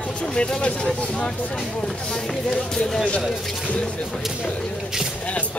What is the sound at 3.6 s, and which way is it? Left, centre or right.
Speech, left.